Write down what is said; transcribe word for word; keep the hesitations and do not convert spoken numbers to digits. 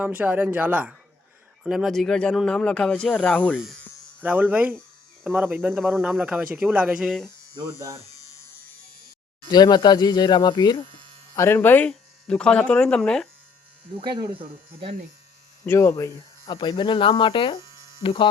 નામ છે આર્યન ઝાલા અને એમના જીગરજાનનું નામ લખાવે છે રાહુલ. રાહુલભાઈ, તમારા ભાઈબંધ તમારું નામ લખાવે છે, કેવું લાગે છે? જોરદાર. જય માતાજી, જય રામાપીર. આર્યનભાઈ, દુખાવો થતો નહીં તમને? દુખે થોડું થોડું, વધારે નહીં. જુઓ ભાઈ, આ ભાઈબંધના નામ માટે દુખાવો.